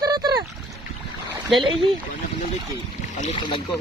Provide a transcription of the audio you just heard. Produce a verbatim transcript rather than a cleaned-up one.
Tara, tara. Dali, ay. Palit ko.